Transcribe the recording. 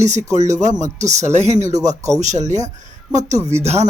ಆಲಿಸಿಕೊಳ್ಳುವ ಮತ್ತು ಸಲಹೆ ನೀಡುವ ಕೌಶಲ್ಯ ಮತ್ತು ವಿಧಾನ.